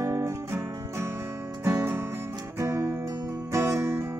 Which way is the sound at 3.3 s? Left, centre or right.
Right.